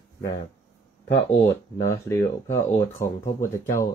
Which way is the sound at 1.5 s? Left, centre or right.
Centre.